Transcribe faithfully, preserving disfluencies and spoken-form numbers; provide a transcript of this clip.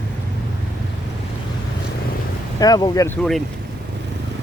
เออวงเวียนสุรินทร์